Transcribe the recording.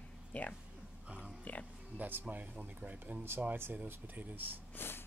Yeah. Yeah. That's my only gripe. And so I'd say those potatoes.